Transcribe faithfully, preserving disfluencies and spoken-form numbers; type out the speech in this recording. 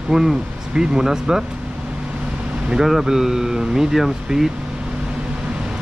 تكون speed مناسبة. نجرب ال medium speed.